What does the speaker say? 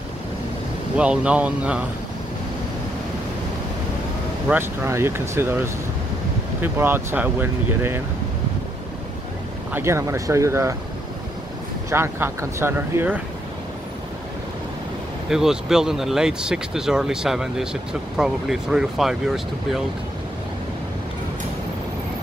Well-known restaurant. You can see there's people outside waiting to get in. Again, I'm going to show you the John Conklin Center here. It was built in the late 60s, early 70s. It took probably 3 to 5 years to build.